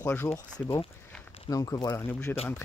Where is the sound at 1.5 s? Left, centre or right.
Left.